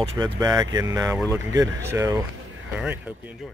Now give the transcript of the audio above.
Mulch bed's back, and we're looking good. So, all right, hope you enjoy.